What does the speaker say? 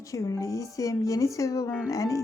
İki ünlü isim yeni sezonun en